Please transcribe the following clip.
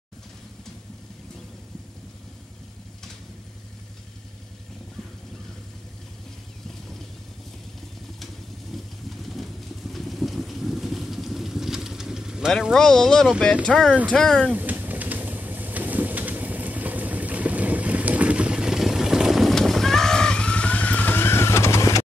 Let it roll a little bit. Turn, turn.